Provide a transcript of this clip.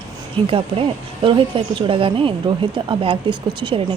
ఇంకా అప్పుడే రోహిత్ వైపు చూడగానే రోహిత్ ఆ బ్యాగ్ తీసుకొచ్చి శరణ్య.